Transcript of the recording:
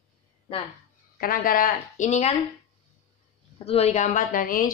Nah, karena gara ini kan 1, 2, 3, 4 dan ini.